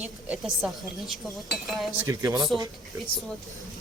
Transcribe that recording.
Это сахарничка вот такая вот. Скільки вона 500, 500.